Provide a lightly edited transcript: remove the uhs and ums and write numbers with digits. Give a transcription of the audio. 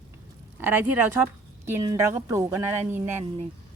อะไรที่เราชอบกินเราก็ปลูกกันนะนี่แน่นนี่